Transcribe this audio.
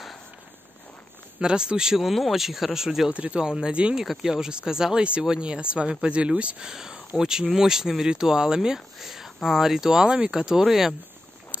На растущую луну очень хорошо делать ритуалы на деньги, как я уже сказала, и сегодня я с вами поделюсь очень мощными ритуалами, которые